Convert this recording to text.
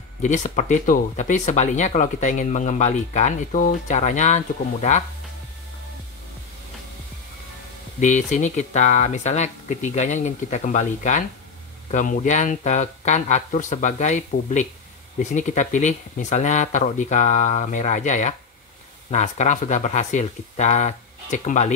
Jadi seperti itu. Tapi sebaliknya kalau kita ingin mengembalikan, itu caranya cukup mudah. Di sini kita misalnya ketiganya ingin kita kembalikan, kemudian tekan atur sebagai publik. Di sini kita pilih misalnya taruh di kamera aja ya. Nah, sekarang sudah berhasil. Kita cek kembali.